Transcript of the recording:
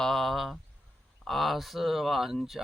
आसवांच्या.